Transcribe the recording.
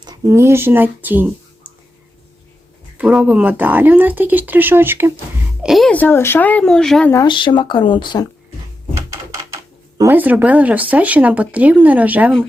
Ніжна тінь. Робимо далі у нас такі штришочки. І залишаємо вже наше макарунце. Ми зробили вже все, що нам потрібно рожевим.